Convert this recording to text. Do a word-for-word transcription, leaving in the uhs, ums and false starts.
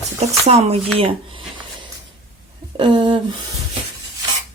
Це так само є. Е,